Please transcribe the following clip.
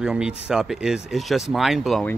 Meets up is just mind-blowing.